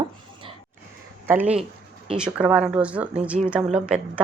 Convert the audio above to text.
తల్లి, ఈ శుక్రవారం రోజు నీ జీవితంలో పెద్ద.